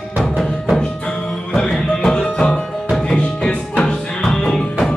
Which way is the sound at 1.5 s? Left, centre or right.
Centre.